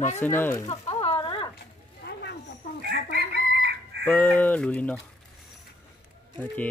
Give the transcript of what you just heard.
Nó xin ơi bơ lùi lên nó.